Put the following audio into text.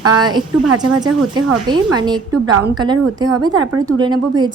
একটু ভাজা ভাজা হতে হবে, মানে একটু ব্রাউন কালার হতে হবে, তারপরে তুলে নেবো ভেজে।